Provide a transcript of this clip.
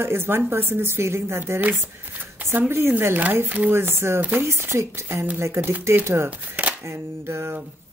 Is one person is feeling that there is somebody in their life who is very strict and like a dictator, and